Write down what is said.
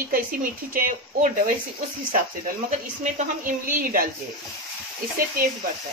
कैसी मीठी चाहिए वो वैसी उस हिसाब से डाल, मगर इसमें तो हम इमली ही डालते हैं, इससे टेस्ट बढ़ता है।